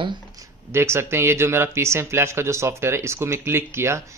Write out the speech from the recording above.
देख सकते हैं ये जो मेरा PCM flash का जो सॉफ्टवेयर है इसको मैं क्लिक किया।